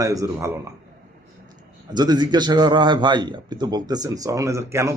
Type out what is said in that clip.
হুজুর ভালো না। যদি জিজ্ঞাসা করা হয়, ভাই আপনি তো বলতেছেন চরমোনাই কেন?